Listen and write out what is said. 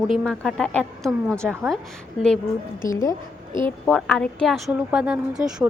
মুড়ি মাখাটা এত মজা হয় লেবু দিলে। এরপর আরেকটি আসল উপাদান হচ্ছে।